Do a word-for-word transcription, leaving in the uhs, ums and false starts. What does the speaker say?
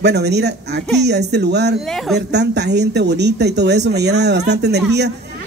Bueno, venir aquí a este lugar, ver tanta gente bonita y todo eso me llena de bastante energía.